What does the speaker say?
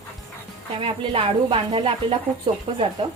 त्यामुळे आपले लाडू बांधायला आपल्याला खूप सोपं जातं.